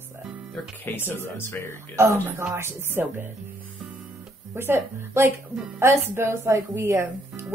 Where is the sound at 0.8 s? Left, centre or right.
Left.